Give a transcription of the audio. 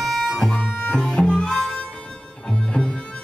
(no speech)